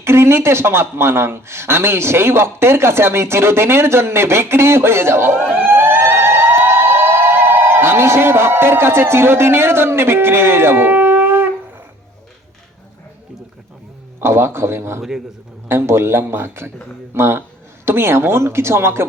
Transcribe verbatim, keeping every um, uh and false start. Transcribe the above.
বিক্রিনীতে সমাত্মানাং, আমি সেই ভক্তের কাছে আমি চিরদিনের জন্য বিক্রি হয়ে যাব। আমি সেই ভক্তের কাছে চিরদিনের জন্য বিক্রি হয়ে যাব। অবাক হবে মা। আমি বললাম মাকে, মা তুমি এমন কিছু আমাকে।